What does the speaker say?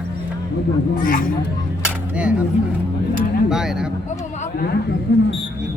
เนี่ยครับ ป้ายนะครับ